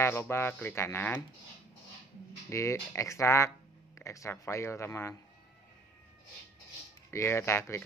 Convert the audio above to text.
Loba klik kanan di ekstrak, ekstrak file sama. Iya, tah klik.